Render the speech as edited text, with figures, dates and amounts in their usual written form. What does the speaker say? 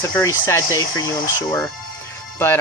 It's a very sad day for you, I'm sure. But